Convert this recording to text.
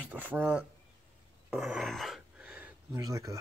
The front. There's like a